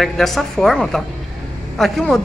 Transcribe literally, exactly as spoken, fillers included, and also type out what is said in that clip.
Dessa forma, tá? Aqui o modelo.